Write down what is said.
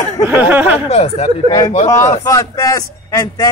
Fall Fun Fest. Happy Fall Fun And Fall Fest. Fun Fest. And thank.